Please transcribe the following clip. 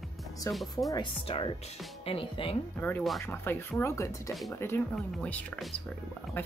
So before I start anything, I've already washed my face real good today, but I didn't really moisturize very well. My